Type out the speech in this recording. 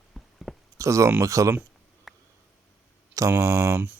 Kazalım bakalım. Tamam.